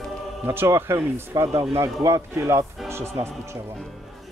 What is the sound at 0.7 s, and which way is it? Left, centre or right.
Speech, right.